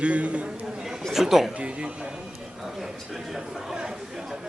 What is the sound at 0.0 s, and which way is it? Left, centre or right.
Speech, right.